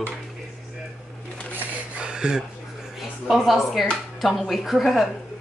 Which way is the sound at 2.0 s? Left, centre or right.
Centre.